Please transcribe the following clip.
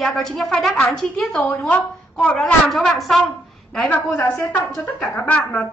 Đó chính là file đáp án chi tiết rồi đúng không? Cô đã làm cho các bạn xong. Đấy, và cô giáo sẽ tặng cho tất cả các bạn mà.